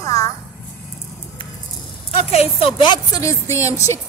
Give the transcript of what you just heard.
Okay, so back to this damn Chick.